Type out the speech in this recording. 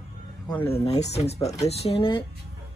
One of the nice things about this unit